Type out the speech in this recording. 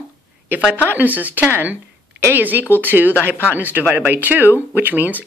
If hypotenuse is 10, A is equal to the hypotenuse divided by 2, which means